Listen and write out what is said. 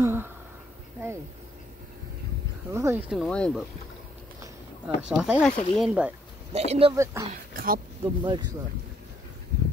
Hey, it looks like it's gonna rain, but so I think that's at the end, but the end of it, cop the mudslide.